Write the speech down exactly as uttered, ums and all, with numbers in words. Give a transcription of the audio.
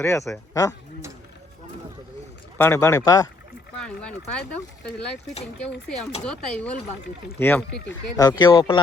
રહેશે. હા, પાણી પાણી પા. પાણી વાણી પાઈ દઉં, પછી લાઈટ ફિટિંગ કેવું છે આમ જોતા ઓલ બાજુથી. એમ. ફિટિંગ. હવે કેવો પ્લાન?